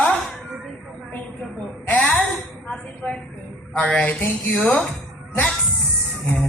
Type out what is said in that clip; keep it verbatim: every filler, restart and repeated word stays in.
Thank you po. And? Happy birthday. Alright, thank you. Next! Ayan.